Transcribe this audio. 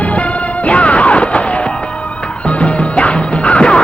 (no speech)